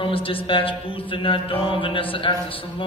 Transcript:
From his dispatch booth in that dawn, Vanessa at the salon.